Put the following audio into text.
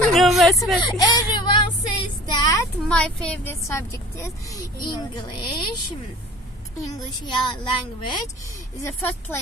No, mathematics. Everyone says that my favorite subject is English. English, yeah, language is the first place.